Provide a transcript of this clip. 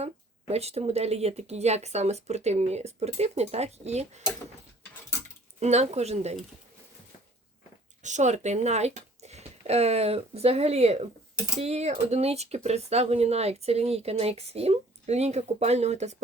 Бачите, моделі є такі, як саме спортивні, так і на кожен день. Шорти Nike. Взагалі, всі одинички представлені Nike. Це лінійка Nike Swim, лінійка купального та спортивного.